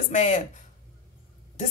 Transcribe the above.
This man.